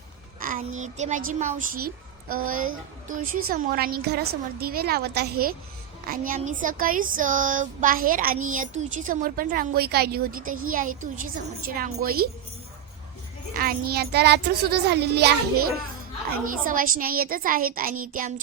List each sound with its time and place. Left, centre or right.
0.3 s a woman's voice: right
13.6 s a woman's voice: right